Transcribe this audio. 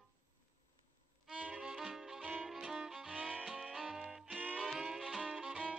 (no speech)